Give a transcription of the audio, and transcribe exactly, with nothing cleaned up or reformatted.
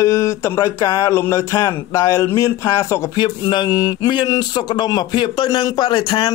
តម្រូវការលំនៅឋានដែលមានផាសុកភាពនិងមានសុខដុមភាពទៅនឹងបរិស្ថាន។